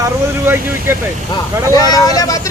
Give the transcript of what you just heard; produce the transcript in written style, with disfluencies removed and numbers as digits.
60 രൂപയ്ക്ക് വിൽക്കട്ടെ. കട വാടക. 10.